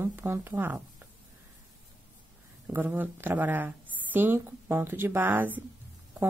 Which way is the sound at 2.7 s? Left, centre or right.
Centre.